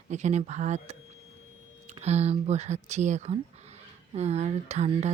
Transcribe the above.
এখানে ভাত বসাচ্ছি এখন। আর ঠান্ডা।